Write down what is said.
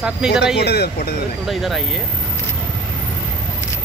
साथ में इधर आइए, थोड़ा इधर आइए।